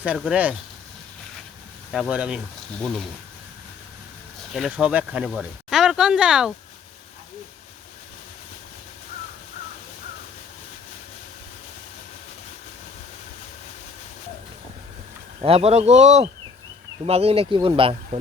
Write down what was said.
Sir করে তারপর আমি বুনবো, তাহলে সব একখানে পরে। আবার কোন যাও? হ্যাঁ বড় গো, তোমাকে না কি বুনবা?